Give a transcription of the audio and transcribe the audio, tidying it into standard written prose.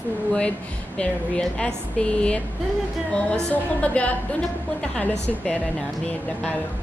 Food, merong real estate. Talaga? Oo, so kumbaga, doon napupunta halos yung pera namin. Na parang